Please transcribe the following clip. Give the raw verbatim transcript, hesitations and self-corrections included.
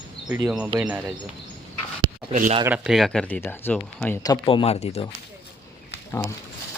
વિડીયોમાં બન્યા રહેજો. આપણે લાકડા ભેગા કરી દીધા. જો, અહીંયા થપ્પો મારી દીધો આમ.